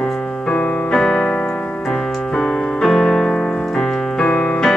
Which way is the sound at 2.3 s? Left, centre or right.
Centre.